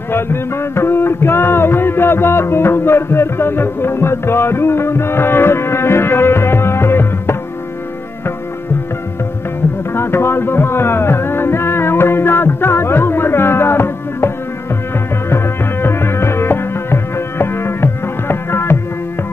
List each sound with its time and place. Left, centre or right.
0.1 s music: left
9.9 s music: left